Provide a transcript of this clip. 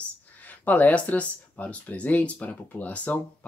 Palestras para os presentes, para a população,